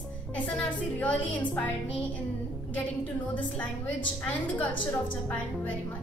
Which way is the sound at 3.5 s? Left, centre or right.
Left.